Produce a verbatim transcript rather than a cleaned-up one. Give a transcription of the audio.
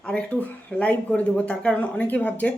আর একটু লাইভ করে দেবো। তার কারণ অনেকে ভাবছে।